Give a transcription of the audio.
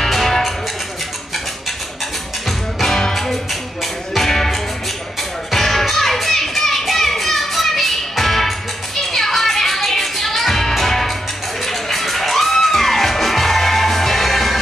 5, 6, 8, 10, 12, 14. Keep your heart out, Ann Miller.